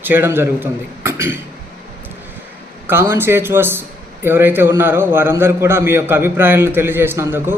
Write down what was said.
చేయడం జరుగుతుంది. Common CHOs ఎవరైతే ఉన్నారో వారందరూ కూడా మీ యొక్క అభిప్రాయాలను తెలియజేసినందుకు.